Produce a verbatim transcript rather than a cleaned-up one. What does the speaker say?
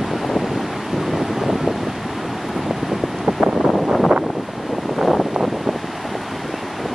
(no speech)